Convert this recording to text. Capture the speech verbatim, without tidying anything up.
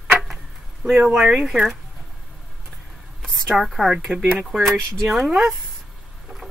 Leo, why are you here? Star card could be an Aquarius you're dealing with.